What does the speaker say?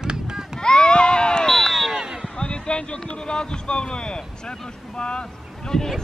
Panie sędzio, który raz już fauluje? Przeproś Kuba.